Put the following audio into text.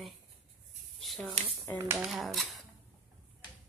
So, and I have.